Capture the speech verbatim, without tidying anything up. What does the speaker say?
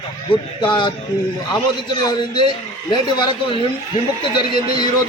గుర్- ఆ, ఆమోదించడం జరిగింది. నేటి వరకు విము- విముక్తి జరిగింది. ఈరోజు.